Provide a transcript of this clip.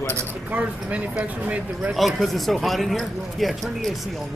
The cars, the manufacturer made the red. Oh, because it's so hot in here? Yeah, turn the AC on.